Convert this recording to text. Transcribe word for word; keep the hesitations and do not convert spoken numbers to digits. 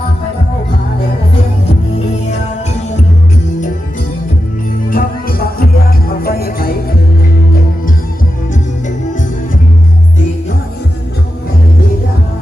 ไปเล่ามาแดงเสียงเฮียง คำปากเพียงมาไฟไก่ สีย้อน